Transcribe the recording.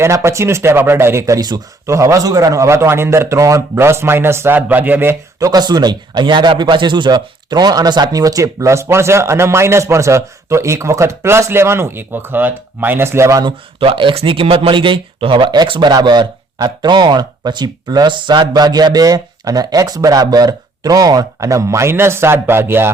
એના પછીનું સ્ટેપ આપણે ડાયરેક્ટ કરીશું. તો હવે શું કરવાનું? હવે તો આની અંદર 3 પ્લસ માઇનસ 7 ભાગ્યા 2, તો કશું નહીં. અહીંયા આગળ આપણી પાસે શું છે? 3 અને 7ની વચ્ચે પ્લસ પણ છે અને માઇનસ પણ છે. તો એક વખત પ્લસ લેવાનું, એક વખત માઇનસ લેવાનું. તો આ એક્સની કિંમત મળી ગઈ. તો હવે એક્સ બરાબર આ 3 પછી પ્લસ 7 ભાગ્યા 2 અને એક્સ બરાબર 3 અને માઇનસ 7 ભાગ્યા.